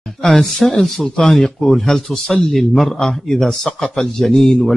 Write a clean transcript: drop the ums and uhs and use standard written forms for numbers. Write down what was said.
السائل سلطان يقول: هل تصلي المرأة إذا سقط الجنين؟